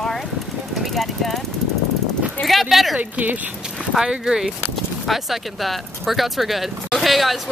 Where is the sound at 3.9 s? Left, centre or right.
Centre.